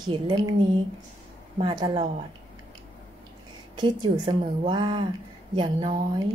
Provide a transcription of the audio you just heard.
ขียนเล่มนี้ มาตลอด คิดอยู่เสมอว่า อย่างน้อย